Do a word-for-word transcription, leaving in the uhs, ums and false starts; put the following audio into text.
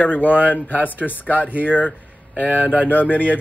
Everyone, Pastor Scott here, and I know many of